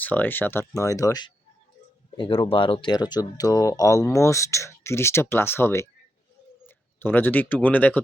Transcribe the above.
6, 7, 8, 9, 10, 11, 12, 13, 14, almost 30টা plus হবে। তোমরা যদি একটু গুনে দেখো।